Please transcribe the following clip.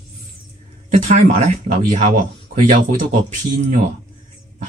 啲 timer 咧，留意下喎，佢有好多個 pin 喎。